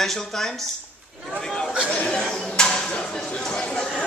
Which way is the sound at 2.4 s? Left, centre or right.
Centre.